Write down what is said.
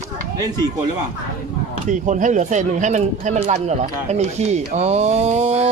เล่นสี่คนหรือเปล่า สี่คนให้เหลือเศษหนึ่งให้มันรันเหรอ ให้มีขี้อ๋อ